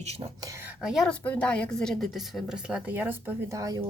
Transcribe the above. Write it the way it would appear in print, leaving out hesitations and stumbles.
Я розповідаю, як зарядити свої браслети, я розповідаю.